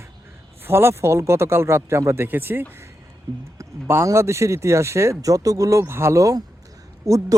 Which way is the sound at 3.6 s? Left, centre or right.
Right.